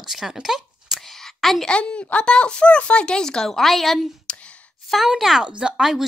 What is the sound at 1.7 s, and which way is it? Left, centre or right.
Speech, left.